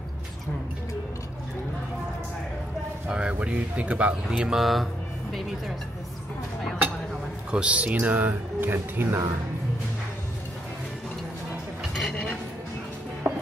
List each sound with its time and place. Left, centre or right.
3.1 s speech: centre
7.5 s speech: centre
11.9 s a sound: centre
13.2 s music: right